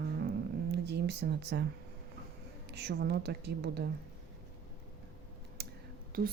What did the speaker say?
Надіємося на це, що воно так і буде. Туз.